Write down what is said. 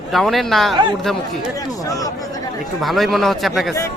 ডাউনের না ঊর্ধ্বমুখী? একটু ভালোই মনে হচ্ছে আপনার কাছে।